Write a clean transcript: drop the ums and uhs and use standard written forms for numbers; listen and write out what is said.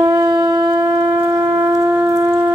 (no speech)